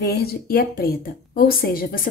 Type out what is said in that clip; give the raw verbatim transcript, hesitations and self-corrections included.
Verde e a preta. Ou seja, você